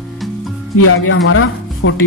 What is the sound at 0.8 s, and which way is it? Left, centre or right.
Speech, left.